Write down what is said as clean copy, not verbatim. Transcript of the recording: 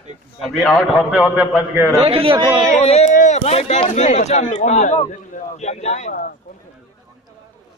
अभी आउट होते होते बच गए। देख लिया कोई बैट्समैन बचा हम लोग।